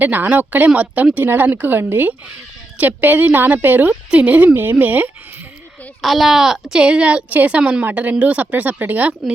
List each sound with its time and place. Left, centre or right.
0.0 s a woman's voice: right
6.0 s a woman's voice: centre; by 9.3 s right